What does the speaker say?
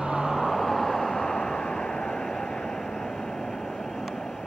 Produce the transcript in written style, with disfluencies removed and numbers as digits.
(no speech)